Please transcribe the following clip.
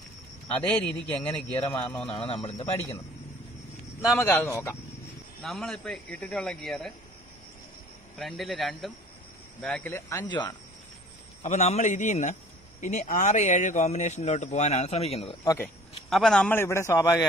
അതേ രീതിക്ക് എങ്ങനെ ഗിയർ മാറണമെന്നാണ് നമ്മളിന്ന് പഠിക്കുന്നത്. നമുക്കത് നോക്കാം. നമ്മളിപ്പോൾ ഇട്ടിട്ടുള്ള ഗിയർ ഫ്രണ്ടിൽ 2ഉം ബാക്കിൽ 5ഉമാണ്. അപ്പൊ നമ്മൾ ഇതിൽ നിന്ന് ഇനി 6-7 കോമ്പിനേഷനിലോട്ട് പോകാനാണ് ശ്രമിക്കുന്നത്. ഓക്കെ, അപ്പൊ നമ്മളിവിടെ സ്വാഭാവികമായിട്ട്